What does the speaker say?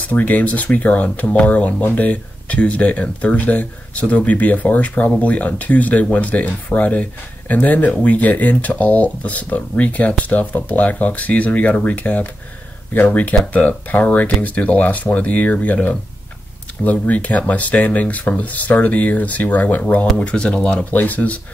Three games this week are on tomorrow on Monday, Tuesday, and Thursday. So there'll be BFRs probably on Tuesday, Wednesday, and Friday. And then we get into all the recap stuff, the Blackhawks season we got to recap. We got to recap the power rankings, do the last one of the year. We got to recap my standings from the start of the year and see where I went wrong, which was in a lot of places.